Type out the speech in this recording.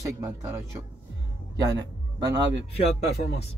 Segmentte araç yok. Yani ben abi Fiyat performans.